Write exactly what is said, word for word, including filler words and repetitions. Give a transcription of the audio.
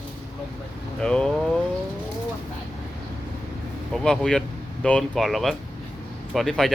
ลงไป โอ้ ผมว่าคงจะโดนก่อนหรอวะ ก่อนที่ไฟจะ